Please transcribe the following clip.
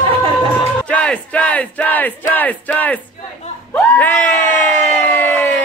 Chase, chase, chase, chase, chase. Yay!